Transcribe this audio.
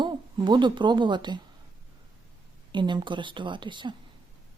Буду пробувати і ним користуватися.